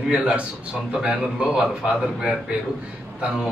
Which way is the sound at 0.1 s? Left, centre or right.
Centre.